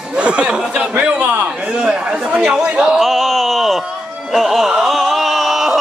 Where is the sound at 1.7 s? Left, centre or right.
Centre.